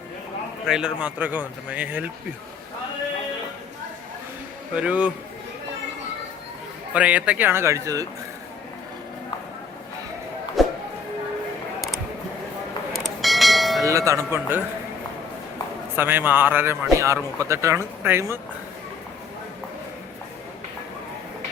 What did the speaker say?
Trailer മാത്രമൊക്കെ വന്നിട്ട്. May help you. ഒരു ഏത്തക്കയാണ് കഴിച്ചത്. നല്ല തണുപ്പുണ്ട്. സമയം 6:30 മണി, 6:38 ടൈം.